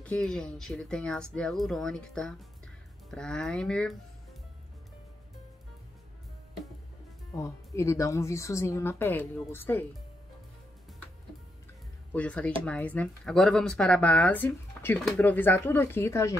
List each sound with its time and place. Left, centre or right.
0.0 s speech: centre
7.3 s a woman's voice: centre
12.1 s speech: centre